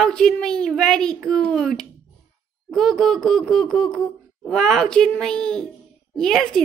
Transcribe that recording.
Chinmayi, very good. Go, go, go, go, go, go. Wow, Chinmayi. Yes.